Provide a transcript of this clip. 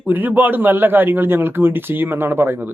ഒരുപാട് നല്ല കാര്യങ്ങൾ ഞങ്ങൾക്ക് വേണ്ടി ചെയ്യുമെന്നാണ് പറയുന്നത്.